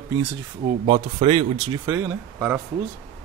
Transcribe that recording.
Pinça de, bota o freio, o disco de freio, né? Parafuso.